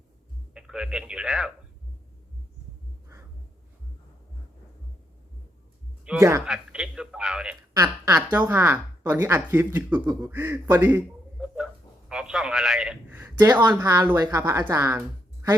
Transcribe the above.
มันเคยเป็นอยู่แล้วโยม อยาก อัดคลิปหรือเปล่าเนี่ย อัดเจ้าค่ะ ตอนนี้อัดคลิปอยู่ พอดี ออกช่องอะไรเนี่ย เจ๊ออนพารวยค่ะพระอาจารย์ให้